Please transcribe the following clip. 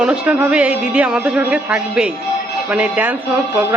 অনুষ্ঠান হবে এই দিদি আমাদের সঙ্গে থাকবেই, মানে ড্যান্স হোক, প্রোগ্রাম।